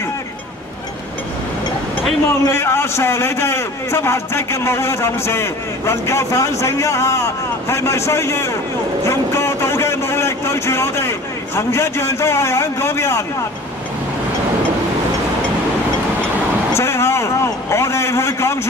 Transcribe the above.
希望你阿 Sir 你哋執行職務嘅同時，能夠反省一下，係咪需要用過度嘅武力對住我哋，同一樣都係香港人。最後，我哋會講。